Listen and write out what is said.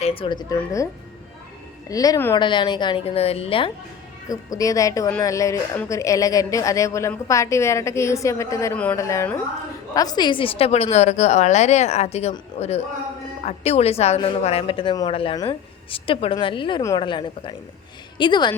കൊടുത്തിട്ടുണ്ട്. നല്ലൊരു മോഡലാണ് ഈ കാണിക്കുന്നതെല്ലാം. പുതിയതായിട്ട് വന്ന നല്ലൊരു നമുക്കൊരു എലഗൻറ്റ്, അതേപോലെ നമുക്ക് പാർട്ടി വെയറായിട്ടൊക്കെ യൂസ് ചെയ്യാൻ പറ്റുന്ന ഒരു മോഡലാണ്. പഫ് സ്ലീവ്സ് ഇഷ്ടപ്പെടുന്നവർക്ക് വളരെ അധികം ഒരു അടിപൊളി സാധനം എന്ന് പറയാൻ പറ്റുന്ന ഒരു മോഡലാണ്. ഇഷ്ടപ്പെടുന്ന നല്ലൊരു മോഡലാണ് ഇപ്പോൾ കാണിക്കുന്നത്. ഇത് വന്ന്.